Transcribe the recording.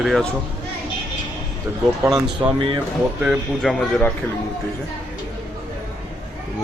રહ્યા છો તો ગોપાળાનંદ સ્વામીએ પોતે પૂજામાં જે રાખેલી મૂર્તિ છે.